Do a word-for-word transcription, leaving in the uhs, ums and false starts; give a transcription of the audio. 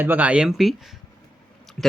बघा I am P.